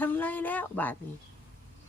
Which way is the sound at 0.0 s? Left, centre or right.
Centre.